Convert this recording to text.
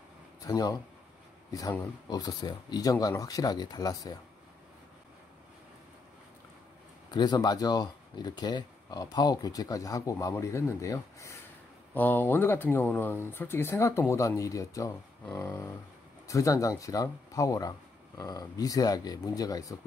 전혀 이상은 없었어요. 이전과는 확실하게 달랐어요. 그래서 마저 이렇게 파워 교체까지 하고 마무리를 했는데요. 오늘 같은 경우는 솔직히 생각도 못한 일이었죠. 저장장치랑 파워랑 미세하게 문제가 있었고요.